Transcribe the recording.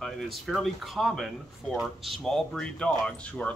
It is fairly common for small breed dogs who are